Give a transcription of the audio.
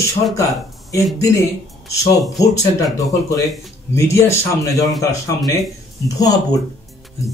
সরকার একদিনে সব vote centre দখল করে মিডিয়ার সামনে, জনতার সামনে ভুয়া ভোট।